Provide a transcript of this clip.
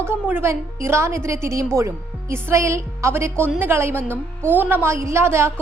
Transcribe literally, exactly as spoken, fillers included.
ലോകം മുഴുവൻ ഇറാനെതിരെ തിരിയുമ്പോഴും ഇസ്രയേൽ അവരെ കൊന്നുകളയുമെന്നും പൂർണ്ണമായി ഇല്ലാതാക്കും.